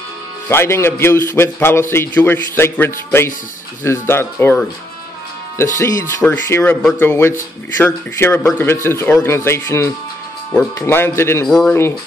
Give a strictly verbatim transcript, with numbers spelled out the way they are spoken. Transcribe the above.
Fighting Abuse with Policy, Jewish Sacred Spaces dot org. The seeds for Shira Berkowitz, Shira Berkovitz's organization were planted in rural